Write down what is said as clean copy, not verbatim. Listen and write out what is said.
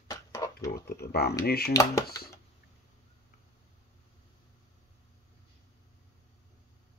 Go with the Abominations.